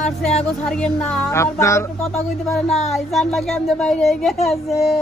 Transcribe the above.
আসছে আগো ছাড়িয়েন না, আমার ভাই কথা কইতে পারে না, জানলা কেমনে বাইরে গেছে।